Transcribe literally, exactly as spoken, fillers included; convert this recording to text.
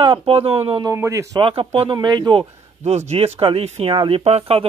Pôr no, no, no muriçoca, pôr no meio do, dos discos ali, enfiar ali pra